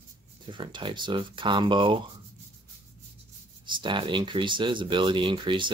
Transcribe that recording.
Different types of combo, stat increases, ability increases.